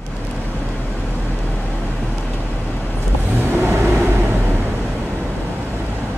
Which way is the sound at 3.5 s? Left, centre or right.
Right.